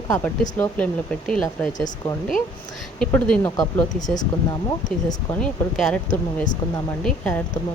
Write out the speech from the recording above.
కాబట్టి స్లో ఫ్లేమ్లో పెట్టి ఇలా ఫ్రై చేసుకోండి. ఇప్పుడు దీన్ని ఒక కప్లో తీసేసుకుందాము. తీసేసుకొని ఇప్పుడు క్యారెట్ తురుము వేసుకుందామండి. క్యారెట్ తురుము.